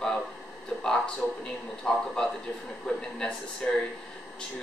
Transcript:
About the box opening. We'll talk about the different equipment necessary to